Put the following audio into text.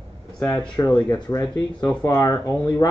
Sad Shirley gets Reggie. So far, only